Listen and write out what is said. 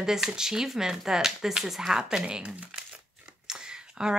This achievement that this is happening. All